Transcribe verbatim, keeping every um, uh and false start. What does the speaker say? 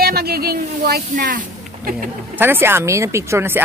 Kaya magiging white na. Ayan. Oh. Sana si Ami, nagpicture na si.